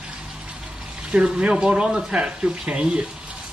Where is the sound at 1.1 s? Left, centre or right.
Right.